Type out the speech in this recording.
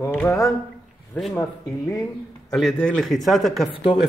אחורה ומפעילים על ידי לחיצת הכפתור.